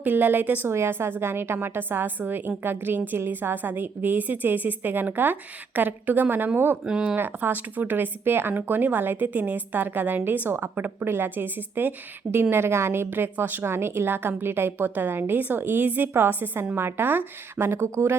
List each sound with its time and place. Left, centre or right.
0.0 s a woman's voice: right
0.7 s a woman's voice: right
6.8 s speech: centre
7.2 s speech: right